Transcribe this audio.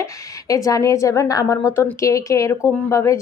জানিয়ে যাবেন আমার মতন কে কে এরকমভাবে।